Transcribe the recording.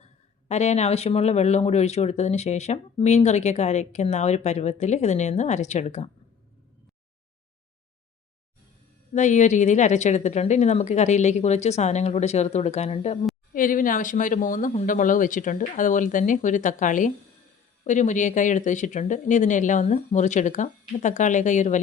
അരയാൻ ആവശ്യമുള്ള വെള്ളവും കൂടി ഒഴിച്ചു കൊടുത്തതിന് ശേഷം മീൻ കറിക്കൊക്കെ അരയ്ക്കുന്ന ആ ഒരു പരുവത്തിൽ ഇതിനെ ഒന്ന് അരച്ചെടുക്കാം. ഇതാ ഈ ഒരു രീതിയിൽ അരച്ചെടുത്തിട്ടുണ്ട്. ഇനി നമുക്ക് കറിയിലേക്ക് കുറച്ച് സാധനങ്ങൾ കൂടെ ചേർത്ത് കൊടുക്കാനുണ്ട്. എരിവിനാവശ്യമായൊരു 3 ഉണ്ടമുളക് വെച്ചിട്ടുണ്ട്. അതുപോലെ തന്നെ ഒരു തക്കാളി, ഒരു മുരിങ്ങക്കായ എടുത്ത് വെച്ചിട്ടുണ്ട്. ഇനി ഇതിനെല്ലാം ഒന്ന് മുറിച്ചെടുക്കാം. തക്കാളിയൊക്കെ ഈ ഒരു